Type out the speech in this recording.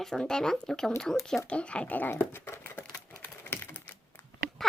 손 떼면 이렇게 엄청 귀엽게 잘 떼져요.